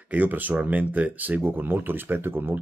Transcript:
che io personalmente seguo con molto rispetto e con molta